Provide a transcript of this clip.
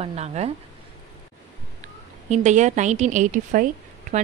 பண்ணாங்க. இந்த இயர் 1985.